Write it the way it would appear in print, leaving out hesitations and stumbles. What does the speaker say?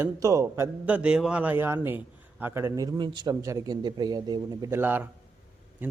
ఎంతో పెద్ద దేవాలయాన్ని అక్కడ నిర్మించడం జరిగింది. ప్రియ దేవుని బిడ్డలారా.